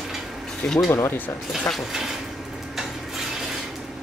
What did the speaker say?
Cái mũi của nó thì vẫn sắc này.